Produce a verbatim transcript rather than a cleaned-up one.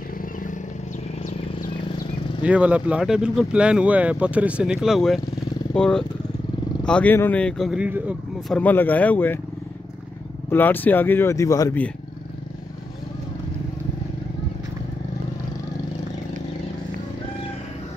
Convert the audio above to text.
ये वाला प्लाट है, बिल्कुल प्लान हुआ है, पत्थर इससे निकला हुआ है और आगे इन्होंने कंक्रीट फर्मा लगाया हुआ है। प्लाट से आगे जो है दीवार भी है।